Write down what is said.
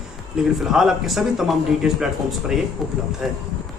लेकिन फिलहाल आपके सभी तमाम DTH platforms पर ये उपलब्ध है।